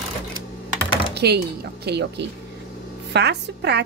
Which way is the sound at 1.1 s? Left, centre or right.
Right.